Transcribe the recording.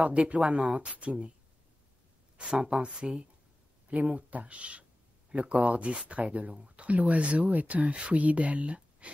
Déploiement obstiné. Sans penser, les mots tâchent le corps distrait de l'autre. L'oiseau est un fouillis d'ailes.